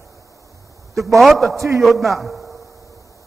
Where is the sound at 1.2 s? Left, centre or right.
Centre.